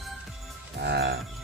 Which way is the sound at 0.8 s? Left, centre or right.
Right.